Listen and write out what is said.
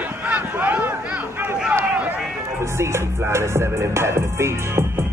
Overseas, we flying at 7 and Papping the beach.